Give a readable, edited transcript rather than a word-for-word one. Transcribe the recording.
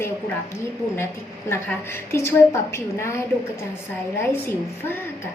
ลล์กุหลาบญี่ปุ่นนะคะ ที่ช่วยปรับผิวหน้าให้ดูกระจ่างใสไร้สิวฝ้ากระ